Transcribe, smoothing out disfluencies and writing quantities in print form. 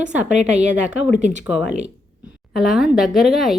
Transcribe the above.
Separate అయ్యేదాకా ఉడికించుకోవాలి. అలా దగ్గరగా.